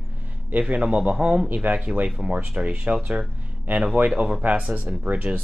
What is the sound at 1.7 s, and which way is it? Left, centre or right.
Speech, right.